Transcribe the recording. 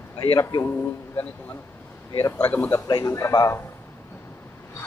Mahirap yung ganitong ano, mahirap talaga mag-apply ng trabaho.